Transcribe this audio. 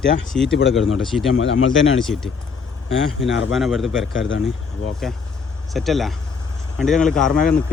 Sheet ഇവിടെ കിടന്നോട്ടെ. Sheet നമ്മൾ തന്നെയാണ് ഷീറ്റ്. പിന്നെ അർബാന ഇവിടുത്തെ പെരക്കാരതാണ്. അപ്പോൾ ഓക്കെ, സെറ്റല്ല. വണ്ടി ഞങ്ങൾ കാർമേഘം നിൽക്കുക.